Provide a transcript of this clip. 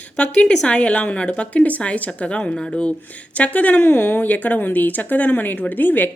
పక్కింటి సాయి ఎలా ఉన్నాడు? పక్కింటి సాయి చక్కగా ఉన్నాడు. చక్కదనము ఎక్కడ ఉంది? చక్కదనం అనేటువంటిది.